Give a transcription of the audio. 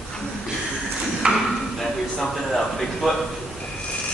Did I hear something about Bigfoot?